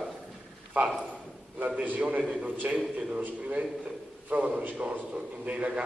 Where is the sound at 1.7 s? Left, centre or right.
Right.